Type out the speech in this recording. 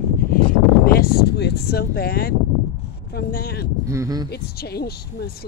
Messed with so bad from that. Mm-hmm. It's changed my sleep.